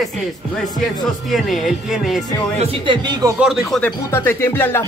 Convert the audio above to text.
No es si él sostiene, él tiene SOS. Yo sí te digo, gordo hijo de puta, te tiemblan las